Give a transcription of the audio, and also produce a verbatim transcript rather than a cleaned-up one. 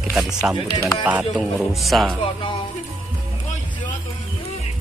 Kita disambut dengan patung rusa.